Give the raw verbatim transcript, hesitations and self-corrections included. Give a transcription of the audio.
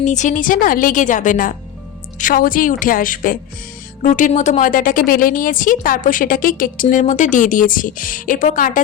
নিচে নিচে না লেগে যাবে না, সহজেই উঠে আসবে। রুটির মতো ময়দাটাকে বেলে নিয়েছি, তারপর সেটাকে কেক টিনের মধ্যে দিয়ে দিয়েছি। এরপর কাঁটা।